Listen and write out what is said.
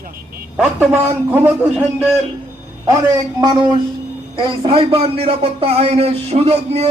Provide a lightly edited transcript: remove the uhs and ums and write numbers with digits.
বর্তমান ক্ষমতাসীনদের অনেক মানুষ এই সাইবার নিরাপত্তা আইনের সুযোগ নিয়ে।